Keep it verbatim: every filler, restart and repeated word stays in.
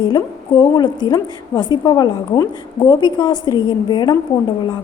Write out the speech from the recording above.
மேலும் கோகுலத்திலும் வசிப்பவளாகவும் கோபிகா ஸ்திரீயின் வேடம் பூண்டவளாகவும்.